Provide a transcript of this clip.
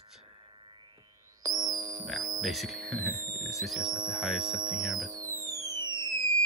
Yeah, basically, this is just at the highest setting here, but.